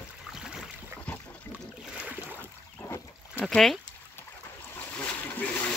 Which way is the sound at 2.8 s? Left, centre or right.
Left.